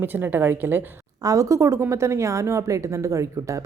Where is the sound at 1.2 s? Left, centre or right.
Right.